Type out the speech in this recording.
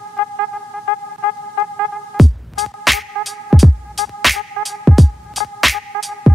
(no speech)